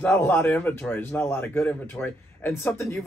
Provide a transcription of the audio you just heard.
Not a lot of inventory. There's not a lot of good inventory. And something you've